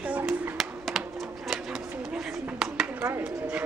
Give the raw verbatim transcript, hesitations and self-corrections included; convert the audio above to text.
Right.